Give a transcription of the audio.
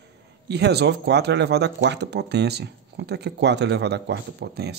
E resolve 4 elevado à quarta potência. Quanto é que é 4 elevado à quarta potência?